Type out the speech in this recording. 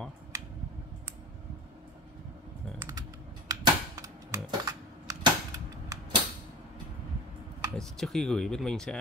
Trước khi gửi bên mình sẽ.